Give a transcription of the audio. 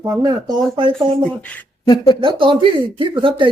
ขวางหน้าตอนไปตอนมา แล้วตอนที่ประทับใจ